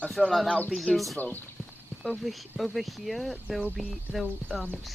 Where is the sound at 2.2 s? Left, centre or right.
Centre.